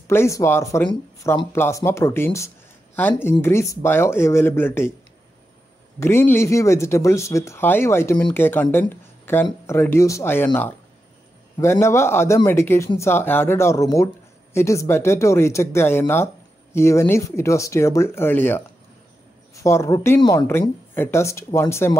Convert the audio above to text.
Displace warfarin from plasma proteins and increase bioavailability. Green leafy vegetables with high vitamin K content can reduce INR. Whenever other medications are added or removed, it is better to recheck the INR even if it was stable earlier. For routine monitoring, a test once a month.